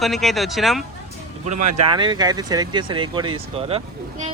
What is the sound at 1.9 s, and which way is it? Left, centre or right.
Speech, centre.